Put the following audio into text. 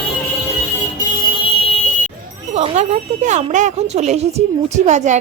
গঙ্গার ঘাট থেকে আমরা এখন চলে এসেছি মুচি বাজার।